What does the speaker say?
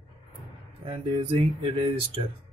and using a resistor.